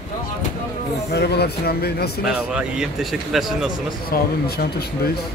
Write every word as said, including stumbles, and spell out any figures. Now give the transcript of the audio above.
Evet, merhabalar Sinan Bey, nasılsınız? Merhaba, iyiyim. Teşekkürler. Siz nasılsınız? Sağ olun, Nişantaşı'ndayız.